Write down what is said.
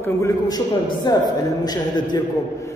كنقول لكم شكرا بزاف على المشاهدات ديالكم.